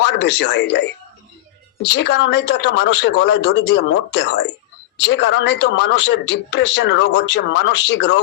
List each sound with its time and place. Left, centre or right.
0.0 s speech: left